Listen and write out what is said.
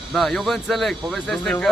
Da, eu vă înțeleg. Povestea este că...